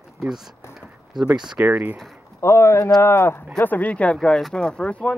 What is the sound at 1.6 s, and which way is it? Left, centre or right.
Speech, right.